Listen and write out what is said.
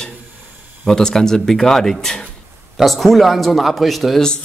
Wird das Ganze begradigt. Das Coole an so einem Abrichter ist,